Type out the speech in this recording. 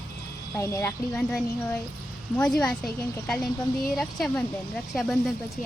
ભાઈને રાખડી બાંધવાની હોય, મોજમાં છે, કેમ કે કાલે પમદી રક્ષાબંધન, રક્ષાબંધન પછી.